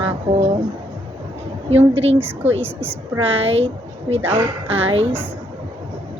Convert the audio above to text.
Ako. Yung drinks ko is Sprite without ice.